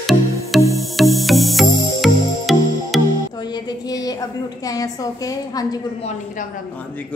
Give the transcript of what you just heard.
तो ये देखिए, ये अभी उठ के आए हैं सो के। हाँ जी, गुड मॉर्निंग, राम राम जी। हाँ जी।